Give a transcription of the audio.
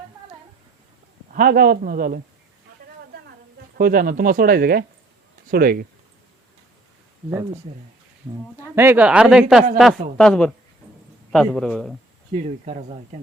हा, गावात ना चालू आहे. हो, जाणार. तुम्हाला सोडायचं काय? सोडाय की. लय उशीर आहे. नाही, एक अर्धा एक तास, तासभर, तासभर. हिडवी करायचा.